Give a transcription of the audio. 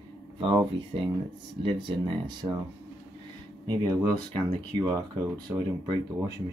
valvey thing that lives in there, so maybe I will scan the QR code so I don't break the washing machine.